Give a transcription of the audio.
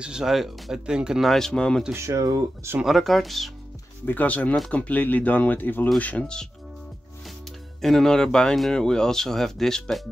This is, I think, a nice moment to show some other cards, because I'm not completely done with Eeveelutions. In another binder we also have this